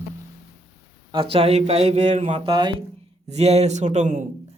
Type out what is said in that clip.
আচ্ছা, এই পাইপের মাথায় জিআইয়ের ছোট মুখ।